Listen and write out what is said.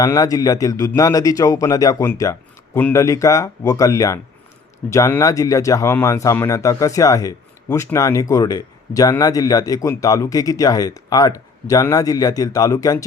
जालना जिल्ह्यातील दुधना नदीच्या उपनद्या कोणत्या? कुंडलिका व कल्याण. जालना जिल्ह्याचे हवामान सामान्यतः कसे आहे? उष्ण आणि कोरडे. जालना जिल्ह्यात एकूण तालुके किती आहेत? 8. जालना जिल्ह्यातील तालुक्यांची.